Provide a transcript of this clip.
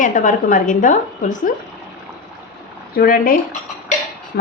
ఎంతవరకు మరిగిందో పులుసు చూడండి.